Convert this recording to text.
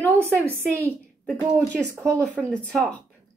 You can also see the gorgeous colour from the top.